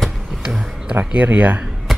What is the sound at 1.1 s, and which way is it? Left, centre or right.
Speech, right.